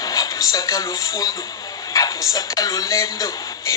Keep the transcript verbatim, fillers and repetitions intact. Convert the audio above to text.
Apusaka lofundu, apusaka lolendo.